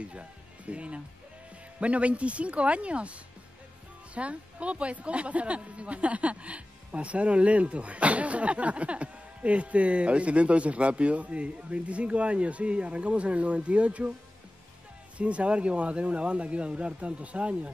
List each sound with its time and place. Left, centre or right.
0.0 s speech: right
15.1 s speech: right